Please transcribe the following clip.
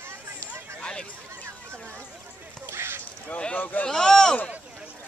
Alex. Go, go, go, Go!